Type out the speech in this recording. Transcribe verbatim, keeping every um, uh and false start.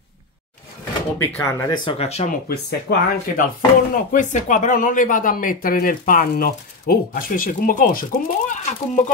Oh piccanna, adesso cacciamo queste qua anche dal forno. Queste qua però non le vado a mettere nel panno. Oh, aspetta, come coce, come, ah, come coce.